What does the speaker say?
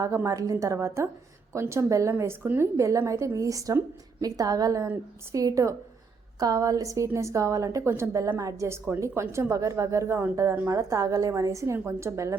బాగా మరిగిన తర్వాత కొంచెం బెల్లం వేసుకుని, బెల్లం అయితే మీ ఇష్టం, మీకు తాగాలని స్వీట్ కావాలి, స్వీట్నెస్ కావాలంటే కొంచెం బెల్లం యాడ్ చేసుకోండి. కొంచెం వగరు వగరుగా ఉంటుంది అనమాట, తాగలేమనేసి నేను కొంచెం బెల్లం.